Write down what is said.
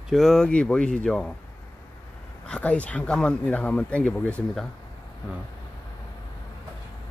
저기 보이시죠? 가까이 잠깐만 이랑 한번 당겨 보겠습니다.